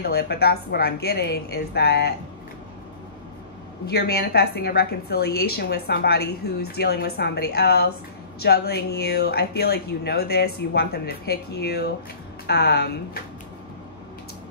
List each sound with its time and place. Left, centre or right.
0.0 s a woman's voice: left
3.8 s a woman's voice: left